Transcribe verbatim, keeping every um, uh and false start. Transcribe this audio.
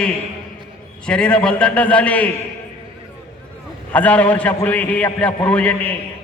शरीर बलदंड झाली. हजार वर्षापूर्वी ही आपल्या पूर्वजांनी.